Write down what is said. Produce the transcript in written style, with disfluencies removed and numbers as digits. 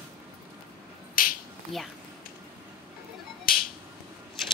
Yeah.